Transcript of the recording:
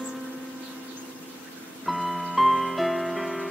(no speech)